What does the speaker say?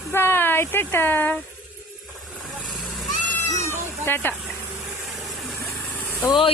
Bye, Tata Tata. O.